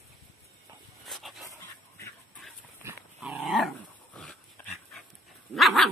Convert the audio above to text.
(no speech)